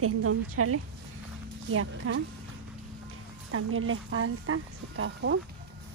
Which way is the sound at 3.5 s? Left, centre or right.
Right.